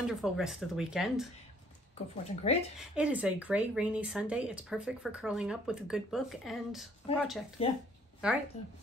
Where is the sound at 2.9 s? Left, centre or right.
Centre.